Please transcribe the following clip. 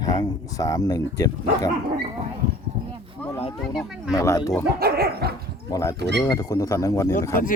ช้าง317นะครับ บ่หลายตัวเนาะ มาหลายตัว มาหลายตัวเด้อทุกคนทุกท่านในวันนี้นะครับ